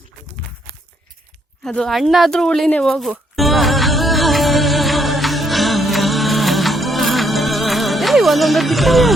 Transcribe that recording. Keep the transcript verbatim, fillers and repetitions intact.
ಅದು ಹಣ್ಣಾದ್ರೂ ಹುಳಿನೇ ಹೋಗು. ಎಲ್ಲಿ ಒಂದೊಂದು ಬಿಟ್ಟು.